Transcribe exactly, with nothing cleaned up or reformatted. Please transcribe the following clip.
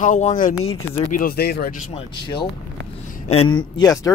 How long I need, because there'd be those days where I just want to chill. And yes, there.